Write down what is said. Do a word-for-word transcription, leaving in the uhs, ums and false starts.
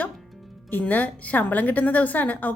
ഇന്ന് ശമ്പളം കിട്ടുന്ന ദിവസമാണ്.